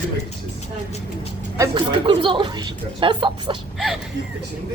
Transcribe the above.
Ay bu kız kıpkırmızı olmuş. Ben sapsarı.